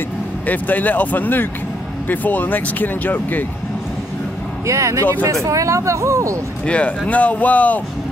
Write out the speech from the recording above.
If they let off a nuke before the next Killing Joke gig. Yeah, and then you miss Royal Albert Hall. Yeah, no, well,